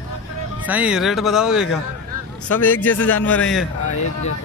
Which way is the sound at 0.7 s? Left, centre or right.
Centre.